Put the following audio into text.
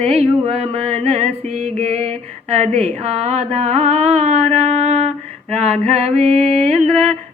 ಮನಸ್ಸಿಗೆ ಅದೇ ಆಧಾರ. ರಾಘವೇಂದ್ರ.